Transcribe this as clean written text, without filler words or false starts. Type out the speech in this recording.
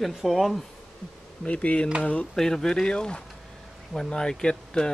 Informed, maybe in a later video, when I get